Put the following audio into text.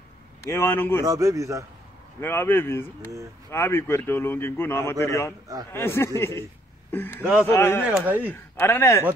Kewe ano nguni? Kora babies ah. Leka babies. Kabikwer cholongi nguno matirion. Ngaso inye kasa hii. Ara ne?